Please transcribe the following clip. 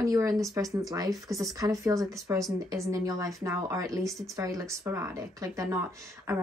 When you were in this person's life, because this kind of feels like this person isn't in your life now, or at least it's very like sporadic, like they're not around.